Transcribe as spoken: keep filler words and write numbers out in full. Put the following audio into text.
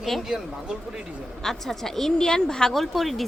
Indian Bhagalpuri design. আচ্ছা আচ্ছা, Indian Bhagalpuri.